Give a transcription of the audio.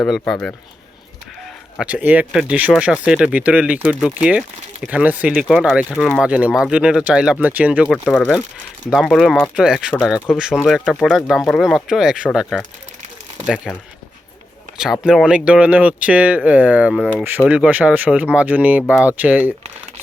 পাবেন। আচ্ছা, এই একটা ডিশওয়াশ আছে, এটা ভিতরে লিকুইড ঢুকিয়ে এখানে সিলিকন আর এখানে মাজনি। মাজনিটা চাইলে আপনি চেঞ্জও করতে পারবেন। দাম পড়বে মাত্র 100 টাকা। খুবই সুন্দর একটা প্রোডাক্ট, দাম পড়বে মাত্র 100 টাকা। দেখেন। আচ্ছা, আপনার অনেক ধরনের হচ্ছে মানে শরীর ঘষার শরীর মাজনি বা হচ্ছে।